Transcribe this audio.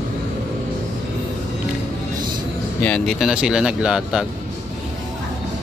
Yan, dito na sila naglatag.